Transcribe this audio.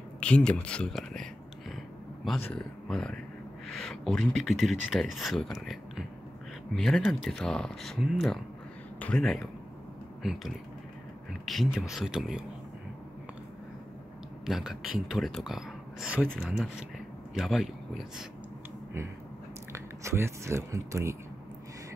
銀でも強いからね。うん。まず、まだね、オリンピック出る自体すごいからね。うん。メダルなんてさ、そんなん取れないよ。本当に。銀でもすごいと思うよ。うん。なんか金取れとか、そういうやつなんなんすね。やばいよ、こういうやつ。うん。そういうやつ、本当に。